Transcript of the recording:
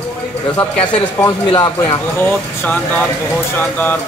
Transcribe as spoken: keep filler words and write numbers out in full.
Doctor साहब, कैसे response मिला आपको यहाँ? बहुत शानदार, बहुत शानदार।